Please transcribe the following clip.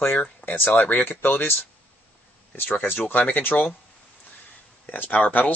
Player and satellite radio capabilities. This truck has dual climate control. It has power pedals.